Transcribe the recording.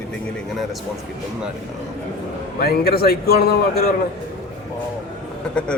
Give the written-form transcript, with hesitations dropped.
ഇല്ലെങ്കിൽ എങ്ങനെ റെസ്പോൺസ് കിട്ടും എന്ന് അറിയില്ല. ഭയങ്കര സൈക്കോ ആണെന്നുള്ള ആൾക്കാർ പറഞ്ഞത്.